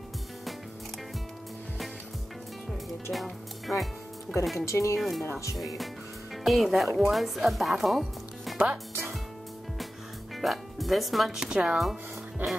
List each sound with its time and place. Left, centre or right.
2.7 s speech: centre
4.6 s speech: left
4.9 s speech: centre
10.3 s speech: centre
11.3 s speech: centre
12.4 s music: right